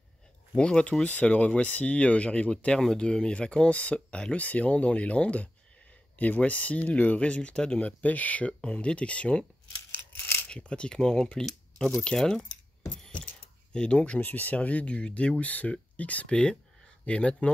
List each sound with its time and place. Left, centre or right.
0.6 s speech: left
1.3 s speech: left
4.4 s speech: left
7.2 s speech: left
7.8 s speech: left
8.5 s speech: left
9.8 s a sound: left
10.5 s speech: left
13.7 s speech: left
14.2 s speech: left
15.4 s speech: left
16.3 s speech: left